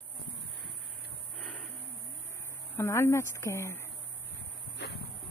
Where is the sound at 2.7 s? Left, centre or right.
Left.